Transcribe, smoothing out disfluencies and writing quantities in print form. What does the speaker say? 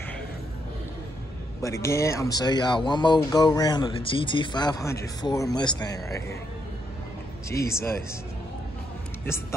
But again, I'm gonna show y'all one more go round of the GT500 Ford Mustang right here. Jesus. This the